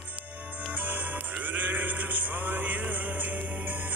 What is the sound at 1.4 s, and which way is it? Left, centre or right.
Music, right.